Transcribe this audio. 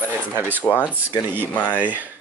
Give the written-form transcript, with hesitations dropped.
I hit some heavy squats. Gonna eat my